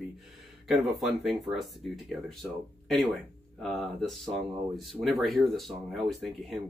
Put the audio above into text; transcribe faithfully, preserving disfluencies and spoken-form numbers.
Be kind of a fun thing for us to do together. So anyway, uh, this song always, whenever I hear this song, I always think of him.